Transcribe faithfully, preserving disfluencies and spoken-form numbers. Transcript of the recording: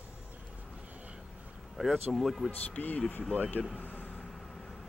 I got some liquid speed if you'd like it.